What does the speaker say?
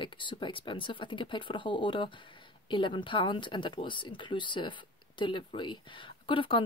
Like super expensive. I think I paid for the whole order £11, and that was inclusive delivery. I could have gone